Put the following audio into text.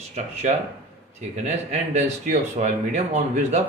Structure, thickness and density of soil medium on which the